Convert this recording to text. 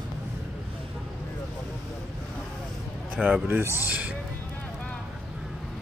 Təbriz.